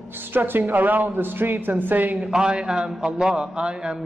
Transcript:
Strutting around the streets and saying, I am Allah, I am